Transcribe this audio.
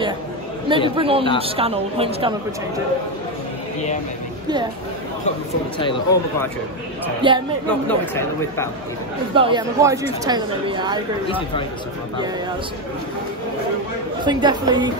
Yeah. Maybe bring on Scannell. I think Scannell could change it. Yeah, maybe. Yeah. Not from Taylor or Maguire Drew. Yeah, maybe. Not with Taylor, with Bell. With Bell, yeah. Maguire Drew for Taylor, maybe, yeah, I agree with that. He's been very good so far, Bell. Yeah, he has. I think definitely.